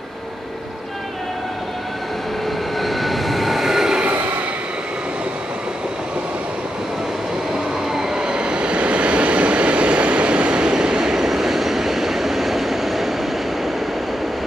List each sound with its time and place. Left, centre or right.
2.8 s vehicle: centre
7.9 s train: centre